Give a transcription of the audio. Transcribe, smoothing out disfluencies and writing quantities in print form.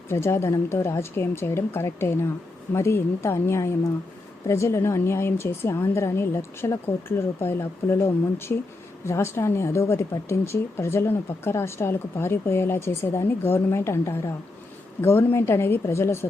ప్రజాధనంతో రాజకీయం చేయడం కరెక్టేనా? మరీ ఇంత అన్యాయమా? ప్రజలను అన్యాయం చేసి ఆంధ్రాని లక్షల కోట్ల రూపాయల అప్పులలో ముంచి రాష్ట్రాన్ని అధోగతి పట్టించి ప్రజలను పక్క రాష్ట్రాలకు పారిపోయేలా చేసేదాన్ని గవర్నమెంట్ అంటారా? గవర్నమెంట్ అనేది ప్రజల సొత్తు.